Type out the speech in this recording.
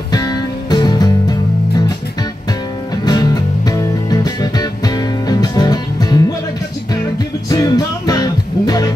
What I got, you gotta give it to your mama. What I